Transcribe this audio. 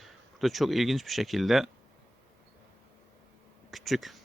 Burada çok ilginç bir şekilde küçük.